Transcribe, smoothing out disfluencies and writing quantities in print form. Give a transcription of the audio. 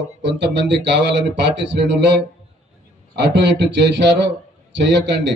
కొంతమంది కావాలని పార్టీ శ్రేణులే అటు ఇటు చేశారు, చెయ్యకండి.